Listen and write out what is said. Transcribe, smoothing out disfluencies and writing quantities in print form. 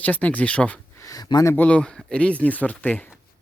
Часник зійшов. У мене було різні сорти.